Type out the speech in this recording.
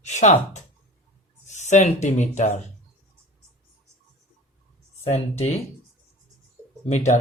7 centimetre.